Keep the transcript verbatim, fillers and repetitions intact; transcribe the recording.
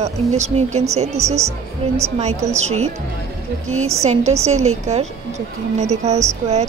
English में you can say this is Prince Michael Street, जो कि सेंटर से लेकर, जो कि हमने देखा स्क्वायर।